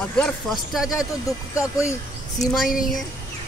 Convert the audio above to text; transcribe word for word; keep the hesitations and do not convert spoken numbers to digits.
अगर फर्स्ट आ जाए तो दुख का कोई सीमा ही नहीं है।